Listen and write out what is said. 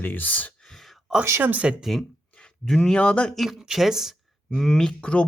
Akşemseddin dünyada ilk kez.